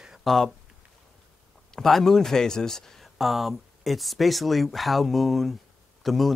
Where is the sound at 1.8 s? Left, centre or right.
Centre.